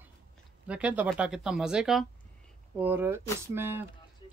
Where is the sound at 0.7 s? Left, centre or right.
Centre.